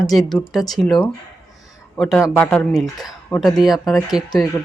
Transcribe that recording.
যে দুধটা ছিল ওটা বাটার মিল্ক, ওটা দিয়ে আপনারা কেক তৈরি করতে।